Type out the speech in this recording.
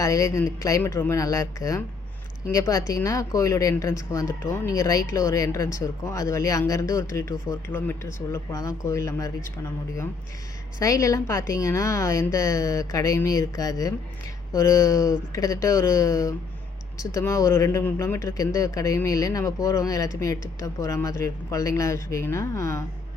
காலையில் இந்த கிளைமேட் ரொம்ப நல்லாயிருக்கு. இங்கே பார்த்தீங்கன்னா கோயிலோட என்ட்ரன்ஸ்க்கு வந்துட்டோம். நீங்கள் ரைட்டில் ஒரு என்ட்ரன்ஸ் இருக்கும். அது வழியாக அங்கேருந்து ஒரு 3 to 4 kilometres உள்ளே போனால் தான் கோயில் நம்மளால் ரீச் பண்ண முடியும். சைட்லலாம் பார்த்தீங்கன்னா எந்த கடையுமே இருக்காது. ஒரு கிட்டத்தட்ட ஒரு சுத்தமாக ஒரு 2-3 கிலோமீட்டருக்கு எந்த கடையுமே இல்லை. நம்ம போகிறவங்க எல்லாத்தையுமே எடுத்துகிட்டு தான் போகிற மாதிரி இருக்கும். குழந்தைங்களாம் வச்சுக்கிட்டிங்கன்னா.